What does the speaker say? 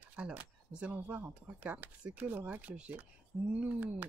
Alors, nous allons voir en trois cartes ce que l'oracle G nous